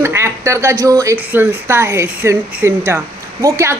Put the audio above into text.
Actor का जो एक संस्था है सिंटा, वो क्या?